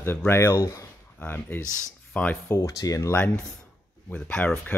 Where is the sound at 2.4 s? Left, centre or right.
Left.